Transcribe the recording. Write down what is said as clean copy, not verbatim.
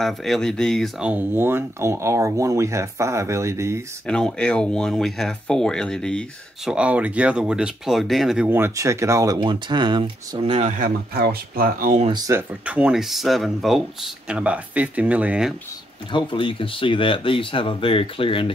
LEDs on 1. On R1 we have 5 LEDs, and on L1 we have 4 LEDs. So all together with this plugged in, if you want to check it all at one time. So now I have my power supply on and set for 27 volts and about 50 milliamps. And hopefully you can see that these have a very clear indication.